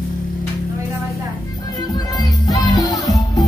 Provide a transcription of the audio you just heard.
No va a ir a bailar.